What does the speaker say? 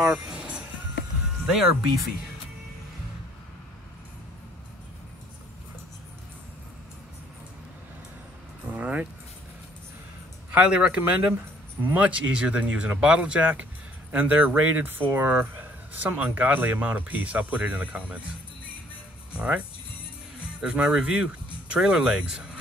They are beefy. All right. Highly recommend them. Much easier than using a bottle jack, and they're rated for some ungodly amount of piece. I'll put it in the comments. All right. There's my review. Trailerlegs.